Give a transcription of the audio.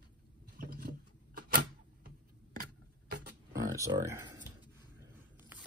All right, sorry.